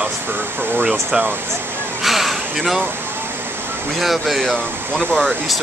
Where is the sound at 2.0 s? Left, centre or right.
Centre.